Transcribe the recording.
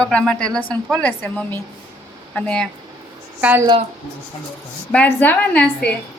ઢોકળા માટે લસણ ફોલે છે મમ્મી અને કાલ બહાર જવાના છે.